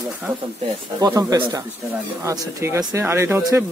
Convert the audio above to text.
প্রথম পেজটা। আচ্ছা ঠিক আছে। আর এটা হচ্ছে।